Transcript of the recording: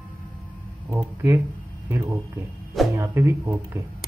Okay, फिर okay, फिर यहाँ पे भी ओके।